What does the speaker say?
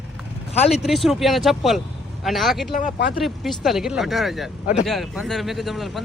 ખાલી 30 રૂપિયાના ચપ્પલ. અને આ કેટલામાં? 35, 45, કેટલા? 18,000. 15 મેં કીધું.